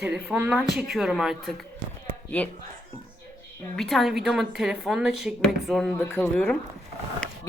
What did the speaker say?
Telefondan çekiyorum artık. Bir tane videomu telefonla çekmek zorunda kalıyorum.